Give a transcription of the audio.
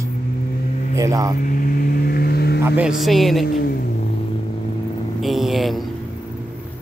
And I've been seeing it in.